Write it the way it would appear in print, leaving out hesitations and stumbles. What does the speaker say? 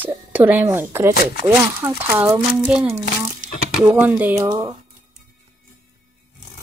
도라에몽이 그려져 있고요. 다음 한 개는요, 요건데요.